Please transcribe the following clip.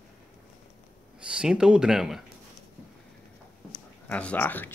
Sintam o drama. As artes.